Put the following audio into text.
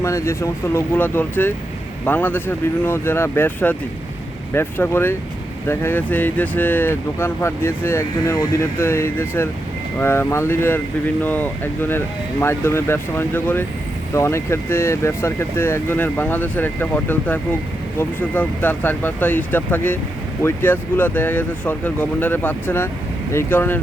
মানে যে সমস্ত লোকগুলো ধরছে বাংলাদেশের বিভিন্ন যারা ব্যবসা করে, দেখা গেছে এই দেশে দোকানপাট দিয়েছে একজনের অধীনতে, এই দেশের মালদ্বীপের বিভিন্ন একজনের মাধ্যমে ব্যবসা বাণিজ্য করে। তো অনেক ক্ষেত্রে ব্যবসার ক্ষেত্রে একজনের বাংলাদেশের একটা হোটেল থাকুক, অফিসে থাকুক, তার 4-5টা স্টাফ থাকে। ওই ট্যাক্সগুলো দেখা গেছে সরকার গভর্নরে পাচ্ছে না, এই কারণে।